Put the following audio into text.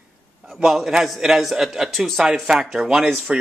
Well, it has a two-sided factor. One is for